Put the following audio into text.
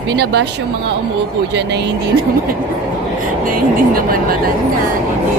Binabash yung mga umuupo dyan na hindi naman matanda, hindi.